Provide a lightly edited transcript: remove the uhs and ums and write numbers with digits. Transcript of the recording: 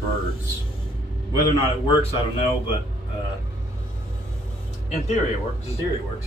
Birds. Whether or not it works, I don't know, but in theory it works. In theory it works.